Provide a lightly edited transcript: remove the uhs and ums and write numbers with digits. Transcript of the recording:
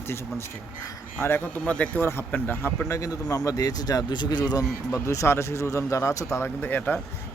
350 টাকা। আর এখন তোমরা দেখতে পারো হাফ প্যান্টটা। হাফ প্যান্টটা কিন্তু তোমরা আমরা দিয়েছি, যা 200 কেজি ওজন বা 200-250 কেজি ওজন যারা আছে তারা কিন্তু এটা।